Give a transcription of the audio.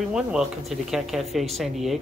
Everyone, welcome to the Cat Cafe San Diego.